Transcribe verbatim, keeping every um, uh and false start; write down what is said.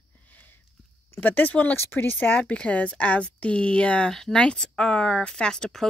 But this one looks pretty sad because as the uh, nights are fast approaching,